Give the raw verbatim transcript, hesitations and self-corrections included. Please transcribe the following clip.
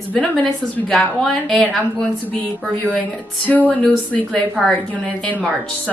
It's been a minute since we got one, and I'm going to be reviewing two new Sleek Lay Part units in March. So